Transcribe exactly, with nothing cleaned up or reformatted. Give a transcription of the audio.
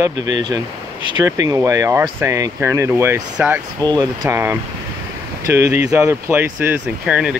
Subdivision, stripping away our sand, carrying it away sacks full at a time to these other places and carrying it.